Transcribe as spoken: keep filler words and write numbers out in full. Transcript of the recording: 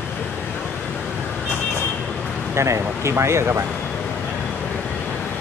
Cái này một ký mấy rồi các bạn.